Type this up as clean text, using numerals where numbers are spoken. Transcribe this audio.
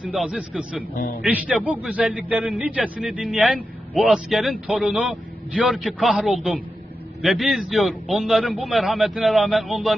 Aziz kılsın. İşte bu güzelliklerin nicesini dinleyen o askerin torunu diyor ki kahroldum. Ve biz diyor onların bu merhametine rağmen onları